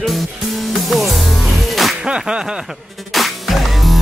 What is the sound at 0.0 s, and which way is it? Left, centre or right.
Music, centre.